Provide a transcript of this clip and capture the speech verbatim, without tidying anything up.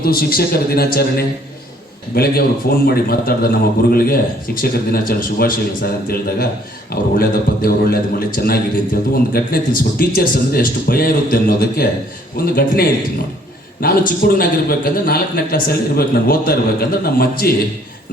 ಇದು ಶಿಕ್ಷಕರ ದಿನಾಚರಣೆ. ಬೆಳಗ್ಗೆ ಅವ್ರಿಗೆ ಫೋನ್ ಮಾಡಿ ಮಾತಾಡಿದ ನಮ್ಮ ಗುರುಗಳಿಗೆ ಶಿಕ್ಷಕರ ದಿನಾಚರಣೆ ಶುಭಾಶಯಗಳು ಸರ್ ಅಂತ ಹೇಳಿದಾಗ, ಅವರು ಒಳ್ಳೇದಪ್ಪ, ದೇವರು ಒಳ್ಳೇದು ಮಾಡಿ, ಚೆನ್ನಾಗಿರಿ ಅಂತ ಹೇಳಿದ್ರು. ಒಂದು ಘಟನೆ ತಿಳಿಸ್ಕೊಟ್ಟು, ಟೀಚರ್ಸ್ ಅಂದರೆ ಎಷ್ಟು ಭಯ ಇರುತ್ತೆ ಅನ್ನೋದಕ್ಕೆ ಒಂದು ಘಟನೆ ಹೇಳ್ತೀನಿ ನೋಡಿ. ನಾನು ಚಿಕ್ಕ ಹುಡುಗನಾಗಿರ್ಬೇಕಂದ್ರೆ, ನಾಲ್ಕನೇ ಕ್ಲಾಸಲ್ಲಿ ಇರ್ಬೇಕು, ನಾನು ಓದ್ತಾ ಇರ್ಬೇಕಂದ್ರೆ ನಮ್ಮ ಅಜ್ಜಿ.